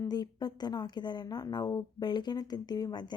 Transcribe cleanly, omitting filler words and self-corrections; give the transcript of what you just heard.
ಒಂದು 20 ಏನೋ ಹಾಕಿದಾರೇನೋ. ನಾವು ಬೆಳಗ್ಗೆನೂ ತಿಂತೀವಿ, ಮಧ್ಯಾಹ್ನ.